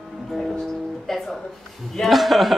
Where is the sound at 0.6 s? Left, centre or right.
Centre.